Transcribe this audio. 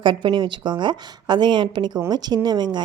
Cut பண்ணி வச்சுக்கோங்க, அதையும் ஆட் பண்ணிக்கோங்க. சின்ன வெங்காயம்.